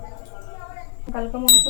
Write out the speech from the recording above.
Kalka Manasa.